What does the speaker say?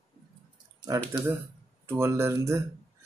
அடுத்தது 12லேருந்து.